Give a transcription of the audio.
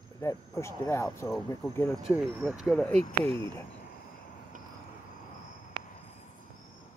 That pushed it out, so Mick will get a 2. Let's go to 18.